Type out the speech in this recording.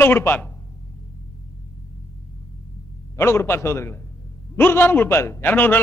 கொடுப்பார்? எவ்வளவு கொடுப்பார் சகோதரர்களே? 100 தான் கொடுப்பாரு. 200.